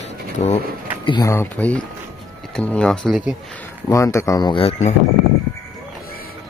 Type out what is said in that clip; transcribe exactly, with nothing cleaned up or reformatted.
तो यहाँ भाई इतना यहाँ से लेके वहाँ तक काम हो गया इतना।